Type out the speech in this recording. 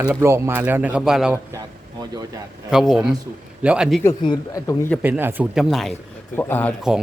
รับรองมาแล้วนะครับว่าเรา จากอย.จาก ครับผม สาธารณสุข แล้วอันนี้ก็คือตรงนี้จะเป็นศูนย์จำหน่าย ของ